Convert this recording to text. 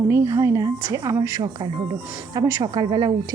মনেই হয় না যে আমার সকাল হলো। আমার সকালবেলা উঠে।